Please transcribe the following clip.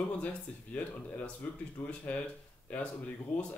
65 wird und er das wirklich durchhält, erst über die Großeltern.